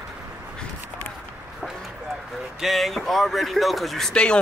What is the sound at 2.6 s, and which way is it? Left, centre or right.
Speech, centre.